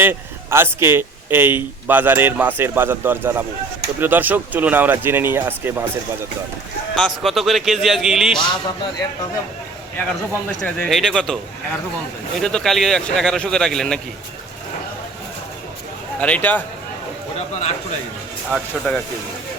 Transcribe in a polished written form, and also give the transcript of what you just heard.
আজকে এই বাজারের মাছের বাজার দর জানাবো। তো প্রিয় দর্শক, চলুন আমরা জেনে নিই আজকে মাছের বাজার দর। মাছ কত করে কেজি আজকে ইলিশ? মাছ আপনার একটা আছে 1150 টাকা। এইটা কত? 1150। এটা তো কালকে 1100 করে রাখলেন নাকি? আর এটা? ওটা আপনার 800 টাকা কেজি। 800 টাকা কেজি।